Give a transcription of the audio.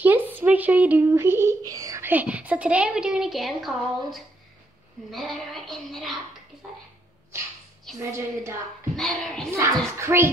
Yes, make sure you do. Okay, so today we're doing a game called Murder in the Dark. Is that it? Yes. Murder in the Dark. Murder in the Dark. Sounds creepy.